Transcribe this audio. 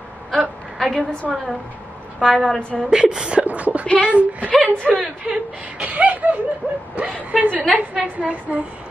Oh, I give this one a 5 out of 10. It's so close. Pin to it, pin. Pin to it. Next, next, next, next.